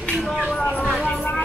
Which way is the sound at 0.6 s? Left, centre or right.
Left.